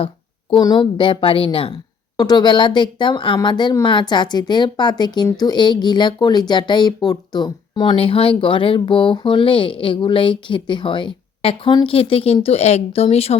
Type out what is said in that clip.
কোনো ব্যাপারই না। ছোটোবেলা দেখতাম আমাদের মা চাচিদের পাতে কিন্তু এই গিলা কলিজাটাই পড়তো। মনে হয় ঘরের বউ হলে এগুলাই খেতে হয়। এখন খেতে কিন্তু একদমই।